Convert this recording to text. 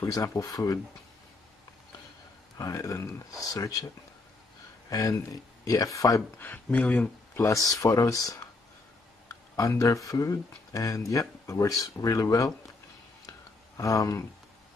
For example, food. Alright, then search it, and yeah, 5 million plus photos under food, and yep, it works really well.